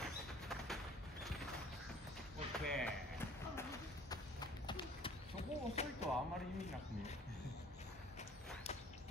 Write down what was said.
オッケー。そこ遅いとはあんまり意味なくね。